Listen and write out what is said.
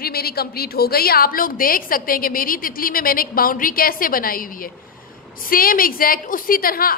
मेरी कंप्लीट हो गई है। आप लोग देख सकते हैं कि मेरी तितली में मैंने एक बाउंड्री कैसे बनाई हुई है, सेम एग्जैक्ट उसी तरह।